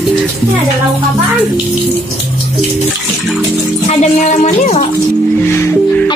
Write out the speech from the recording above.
Ini ada lauk apaan? Ada mie lemonilo.